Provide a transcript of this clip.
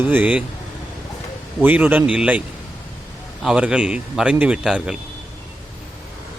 உயிருடன் இல்லை. அவர்கள் மறைந்துவிட்டார்கள்.